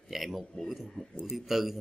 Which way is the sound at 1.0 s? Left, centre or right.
Left.